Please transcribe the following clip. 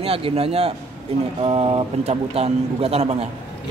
Ini agendanya ini pencabutan gugatan, Bang ya?